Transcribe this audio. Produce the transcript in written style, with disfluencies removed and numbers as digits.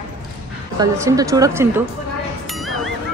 చింటూ చూడకు చింటూ.